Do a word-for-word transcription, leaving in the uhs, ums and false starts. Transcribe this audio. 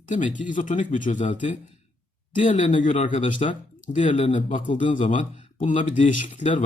Demek ki izotonik bir çözelti. Diğerlerine göre arkadaşlar, diğerlerine bakıldığın zaman bununla bir değişiklikler var.